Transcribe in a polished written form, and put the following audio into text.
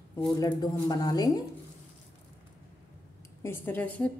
वो लड्डू हम बना लेंगे। इस तरह से।